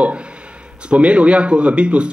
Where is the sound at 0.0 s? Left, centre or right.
Right.